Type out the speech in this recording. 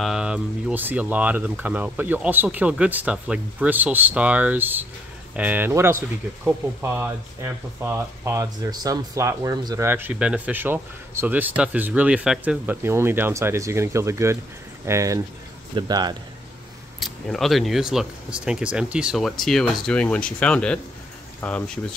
You will see a lot of them come out, but you'll also kill good stuff like bristle stars, and what else would be good? Copepods, amphipods. There's some flatworms that are actually beneficial. So this stuff is really effective, but the only downside is you're going to kill the good and the bad. In other news, look, this tank is empty. So what Tia was doing when she found it, she was